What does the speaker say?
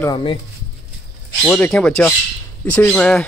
ड्रामे। वो देखें बच्चा, इसे भी मैं।